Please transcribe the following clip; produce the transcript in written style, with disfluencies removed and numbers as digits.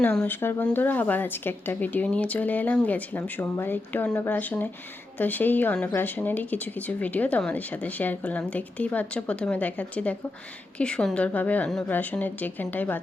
নমস্কার বন্ধুরা, আবার আজকে একটা ভিডিও নিয়ে চলে এলাম। গেছিলাম সোমবার একটু অন্নপ্রাশনে, তো সেই অন্নপ্রাশনেরই কিছু কিছু ভিডিও তোমাদের সাথে শেয়ার করলাম। দেখতেই পাচ্ছ, প্রথমে দেখাচ্ছি, দেখো কি সুন্দরভাবে অন্নপ্রাশনের যেখানটায়।